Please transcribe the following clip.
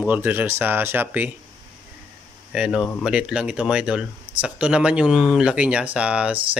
Order sa Shopee. Ayan o, maliit lang ito mga idol. Sakto naman yung laki niya sa